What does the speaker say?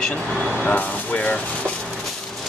Where.